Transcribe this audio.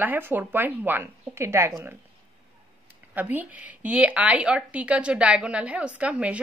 है 4.1। Okay, diagonal. अभी ये आई और टी का जो डायगोनल है उसका मेजर।